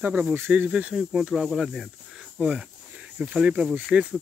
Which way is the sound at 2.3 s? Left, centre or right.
Centre.